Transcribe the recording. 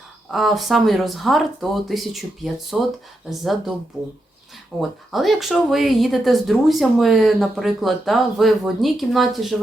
А в самий розгар то 1500 за добу. От. Але якщо ви їдете з друзями, наприклад, та, ви в одній кімнаті живете,